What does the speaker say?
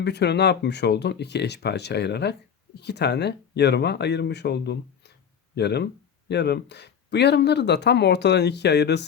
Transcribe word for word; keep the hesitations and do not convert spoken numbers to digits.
Bütünü ne yapmış oldum? İki eş parça ayırarak iki tane yarıma ayırmış oldum. Yarım, yarım. Bu yarımları da tam ortadan ikiye ayırırsam.